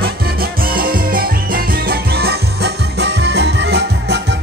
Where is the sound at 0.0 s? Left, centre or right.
Right.